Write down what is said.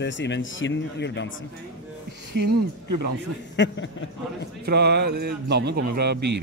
Simen Kinn Gulbrandsen. Kinn Gulbrandsen. Navnet kommer fra.